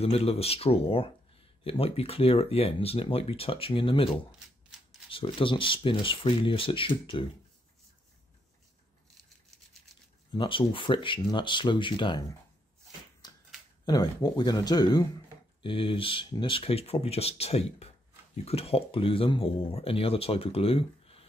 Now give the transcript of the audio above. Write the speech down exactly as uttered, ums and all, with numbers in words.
The middle of a straw, it might be clear at the ends and it might be touching in the middle, so it doesn't spin as freely as it should do. And that's all friction, that slows you down. Anyway, what we're gonna do is, in this case, probably just tape. You could hot glue them or any other type of glue.